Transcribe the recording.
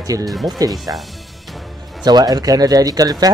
المفترسة، سواء كان ذلك الفهد.